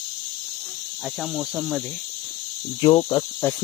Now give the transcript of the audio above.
अशा मोसममध्ये जोक.